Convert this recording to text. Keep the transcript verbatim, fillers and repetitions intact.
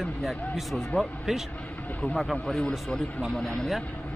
یک بیست روز با پیش به کمک همکاری ولسوالی، قومندان امنیت.